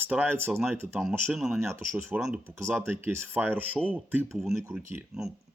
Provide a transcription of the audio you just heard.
Стараються, знаєте, там машини наняти, щось в оренду, показати якесь фаєр-шоу, типу вони круті. Ну,